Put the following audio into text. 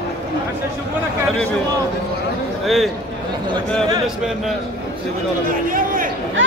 هسه يشوفونك حبيبي. إيه احنا بالنسبة لنا.